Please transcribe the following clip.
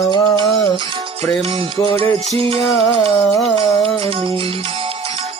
প্রেম করেছি আমি।